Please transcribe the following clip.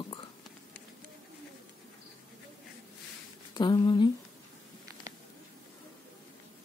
তার মানে।